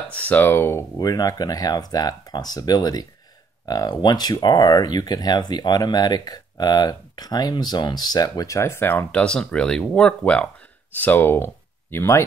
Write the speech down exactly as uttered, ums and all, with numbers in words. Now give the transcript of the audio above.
So we're not gonna have that possibility. Uh, once you are, you can have the automatic, uh, time zone set, which I found doesn't really work well. So you might